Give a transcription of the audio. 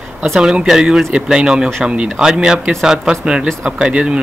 अस्सलाम वालेकुम प्यारे viewers, apply now में खुशामदीद। आज मैं आपके साथ first merit list of Quaid.